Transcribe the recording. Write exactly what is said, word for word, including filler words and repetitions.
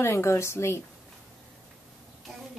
And go to sleep.